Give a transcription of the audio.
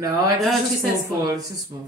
No, it's just a spoonful. It's a spoonful.